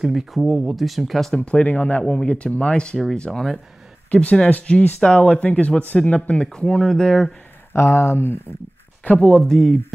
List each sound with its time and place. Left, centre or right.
0.0 s speech: centre
1.3 s speech: left
3.3 s speech: centre
4.1 s speech: left
6.5 s speech: centre
7.7 s speech: left
9.0 s speech: left
9.4 s speech: centre